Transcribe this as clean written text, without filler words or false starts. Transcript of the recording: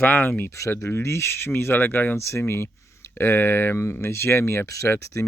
Przed liśćmi zalegającymi ziemię, przed tymi